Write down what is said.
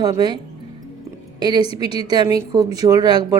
হবে। এই রেসিপিটিতে আমি খুব ঝোল রাখবো।